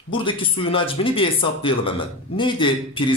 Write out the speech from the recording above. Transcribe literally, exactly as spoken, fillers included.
Buradaki suyun hacmini bir hesaplayalım hemen. Neydi priz?